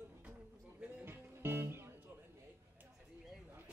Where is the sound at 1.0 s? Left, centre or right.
Right.